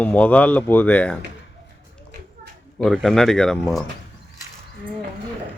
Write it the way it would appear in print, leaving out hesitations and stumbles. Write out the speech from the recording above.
முதல்ல போகுதே ஒரு கண்ணாடிக்காரம்மா.